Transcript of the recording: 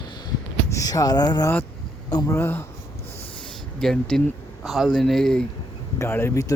সারা রাত আমরা গেন্টিং হাইল্যান্ডে গাড়ির ভিতর।